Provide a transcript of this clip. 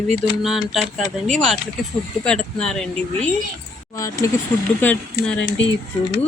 దున్న అంటారు కదండి, వాటికి ఫుడ్ పెడుతున్నారండి. ఇవి వాటికి ఫుడ్ పెడుతున్నారండి ఇప్పుడు.